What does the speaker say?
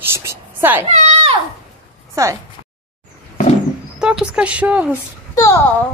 Sai. Não. Sai. Toca os cachorros. Tô.